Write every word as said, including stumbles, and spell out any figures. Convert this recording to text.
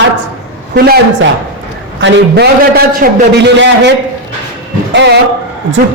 पाच फुलांचा. आणि ब गटात शब्द दिलेले आहेत. अ. झुट.